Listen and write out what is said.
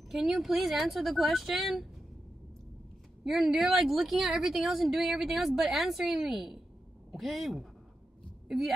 Can you please answer the question? You're like looking at everything else and doing everything else but answering me. Okay. If you